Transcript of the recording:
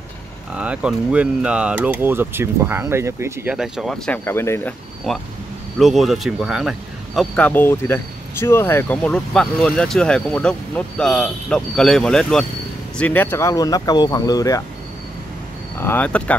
Đấy, còn nguyên logo dập chìm của hãng đây nhé quý anh chị nhé. Đây cho các bác xem cả bên đây nữa, đúng không ạ? Logo dập chìm của hãng này. Ốc cabo thì đây, chưa hề có một nốt vặn luôn nhá, chưa hề có một nốt động cà lê vào lết luôn. Zin đét cho các bác luôn, nắp cabo phẳng lừ đây ạ. Đấy, tất cả.